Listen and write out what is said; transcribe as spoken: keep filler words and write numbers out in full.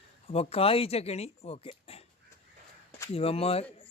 അപ്പോൾ കായ്ച്ച കെണി ഓക്കെ. ഇവന്മാർ.